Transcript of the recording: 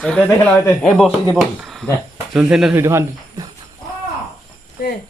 এতে খেলা এতে। এই বস, এই বস দে। শুনছেন না ভিডিও।